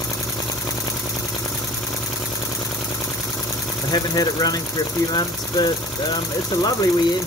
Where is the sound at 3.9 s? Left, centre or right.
Left.